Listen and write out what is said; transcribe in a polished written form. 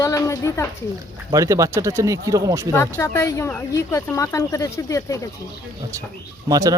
জলের মধ্যেই থাকছি। বাড়িতে বাচ্চা টাচ্চা নিয়ে কীরকম অসুবিধা হচ্ছে? বাচ্চাটাই ই করেছে, মাচান করেছে, দিয়ে গেছে। আচ্ছা, মাচানের।